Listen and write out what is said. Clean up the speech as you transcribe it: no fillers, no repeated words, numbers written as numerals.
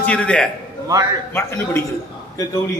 செய்யுது? மன்னு படிக்கிறது. கவுலி.